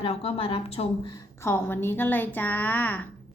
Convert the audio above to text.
เราก็มารับชมของวันนี้กันเลยจ้า